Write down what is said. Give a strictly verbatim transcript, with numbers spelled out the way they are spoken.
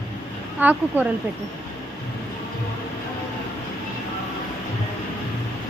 ఆకుకూరలు పెట్టు.